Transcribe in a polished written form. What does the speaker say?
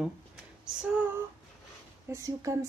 So as you can